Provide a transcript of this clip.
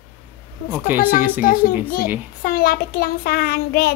Gusto ko Okay, sige, sige, lang to hindi sige, sige. Sa malapit lang sa 100.